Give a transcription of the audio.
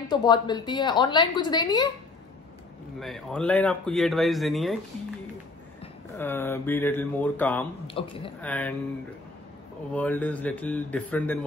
तो बहुत मिलती है। ऑनलाइन कुछ देनी है? नहीं, ऑनलाइन आपको ये एडवाइस देनी है कि be little more calm and world is little different than.